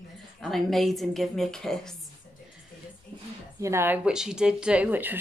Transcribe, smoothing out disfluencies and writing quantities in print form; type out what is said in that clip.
And I made him give me a kiss, you know, which he did do, which was